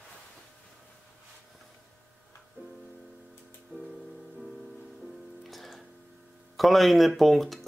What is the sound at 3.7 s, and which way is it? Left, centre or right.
Music, right.